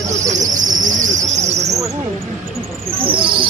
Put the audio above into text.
Не віриться, що ми вернулися.